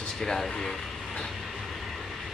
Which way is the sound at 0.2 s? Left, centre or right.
Centre.